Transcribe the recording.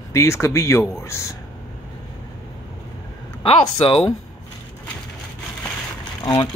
These could be yours. Also, on